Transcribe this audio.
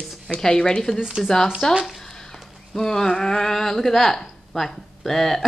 Okay, you ready for this disaster? Look at that. Like, bleh.